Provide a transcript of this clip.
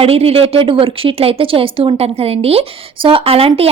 Related వర్క్షీట్లు అయితే చేస్తూ ఉంటాను కదండి. సో అలాంటి